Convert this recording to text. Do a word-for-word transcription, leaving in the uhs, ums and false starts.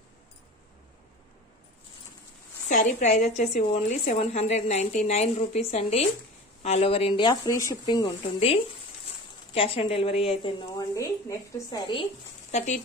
Sari price వచ్చేసి only seven hundred ninety nine rupees అండి. All over India free shipping ఉంటుంది. Cash on delivery అయితే no అండి. Next sari thirty.